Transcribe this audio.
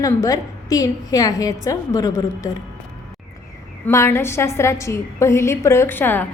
Number 3 हे आहे याचं बरोबर उत्तर. मानसशास्त्राची पहिली प्रयोगशाळा.